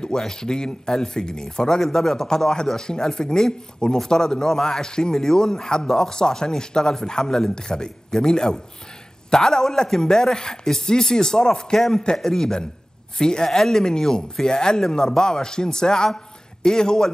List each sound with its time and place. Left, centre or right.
0.0 s a man's voice: centre